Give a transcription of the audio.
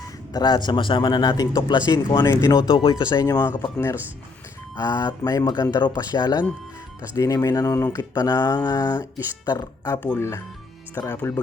Tara at sama-sama na nating tuklasin kung ano yung tinutukoy ko sa inyo, mga kapakners. At may maganda raw pasyalan. Tapos din may nanunungkit pa ng Star Apple. Star Apple ba?